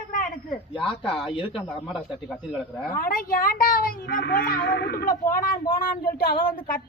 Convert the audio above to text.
எனக்கு. யாக்கா, எதுக்கு அந்த அம்மாடா தட்டி கத்தி கிடக்குற? அட ஏன்டா அவன் இவன் போய் அவன் வீட்டுக்குள்ள போனான்னு போனான்னு சொல்லிட்டு அவன் வந்து.